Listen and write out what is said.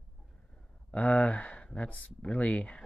That's really